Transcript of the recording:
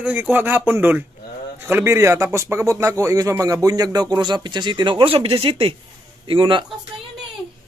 Gikuha gahapon dol. Sa Claveria, tapos pag-abot nako, ingos mama nga bunyag daw kuno sa Picha City. Na kuno sa Picha City. Ingon na. Bukas na yun eh.